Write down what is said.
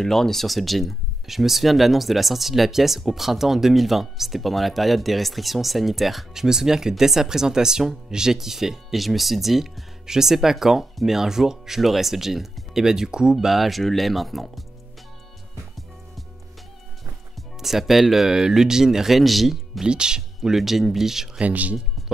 Lorgne sur ce jean. Je me souviens de l'annonce de la sortie de la pièce au printemps 2020, c'était pendant la période des restrictions sanitaires. Je me souviens que dès sa présentation, j'ai kiffé et je me suis dit, je sais pas quand, mais un jour je l'aurai ce jean. Et bah du coup, je l'ai maintenant. Il s'appelle le jean Renji Bleach ou le jean Bleach Renji.